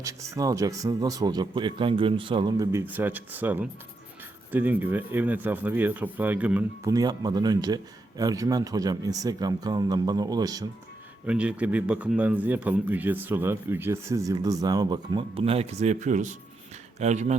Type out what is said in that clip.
Çıktısını alacaksınız. Nasıl olacak bu? Ekran görüntüsü alın ve bilgisayar çıktısı alın. Dediğim gibi evin etrafında bir yere toprağa gömün. Bunu yapmadan önce Ercüment Hocam Instagram kanalından bana ulaşın. Öncelikle bir bakımlarınızı yapalım ücretsiz olarak. Ücretsiz yıldızname bakımı. Bunu herkese yapıyoruz. Ercüment